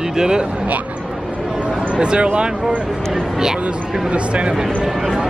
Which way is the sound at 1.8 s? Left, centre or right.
Right.